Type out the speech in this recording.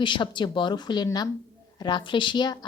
সবচেয়ে বড় ফুলের নাম রাফলেশিয়া।